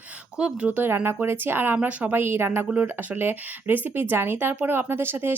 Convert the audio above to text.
খুব দ্রুতই রান্না করেছি। আর আমরা সবাই এই রান্নাগুলোর আসলে রেসিপি জানি, তারপরেও আপনাদের সাথে।